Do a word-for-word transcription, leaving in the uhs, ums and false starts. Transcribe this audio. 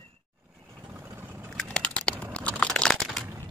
(no speech)